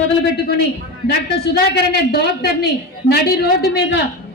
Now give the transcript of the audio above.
మొదలు పెట్టుకుని డాక్టర్ సుధాకర్ అనే డాక్టర్ ని నడి రోడ్డు మీద.